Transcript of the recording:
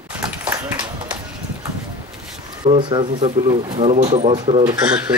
శాసనసభ్యులు నల్లమోతు భాస్కరరావు సమక్షంలో.